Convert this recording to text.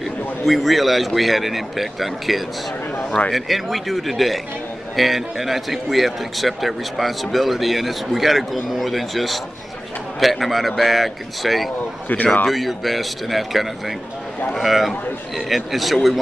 We realized we had an impact on kids. Right. And we do today. And I think we have to accept that responsibility, and we got to go more than just patting them on the back and say, you know, do your best and that kind of thing. And so we